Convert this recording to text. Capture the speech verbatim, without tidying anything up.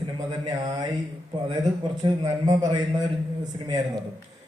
Cinema തന്നെ ആയി. ഇപ്പൊ അതായത് കുറച്ച് നന്മ പറയുന്ന ഒരു സിനിമയായിരുന്നു അത്.